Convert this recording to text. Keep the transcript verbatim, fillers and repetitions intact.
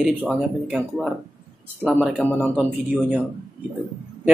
Mirip, soalnya banyak yang keluar setelah mereka menonton videonya gitu.